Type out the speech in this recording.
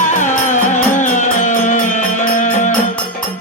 (no speech)